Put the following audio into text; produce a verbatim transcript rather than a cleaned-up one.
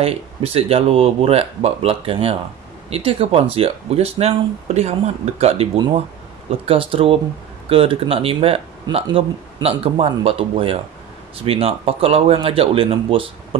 Bisi jalur burak ba belakang iya. Nitihka pansik, Bujang Senang pedih amat deka dibunuh, leka seterum ke dikena nimbak enda enda engkeman ba tubuh iya. Semina paka lawang aja ulih nembus.